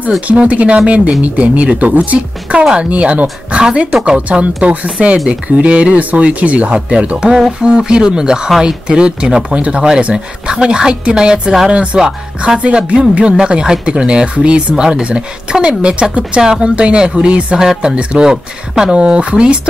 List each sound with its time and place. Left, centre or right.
0.3 s speech: right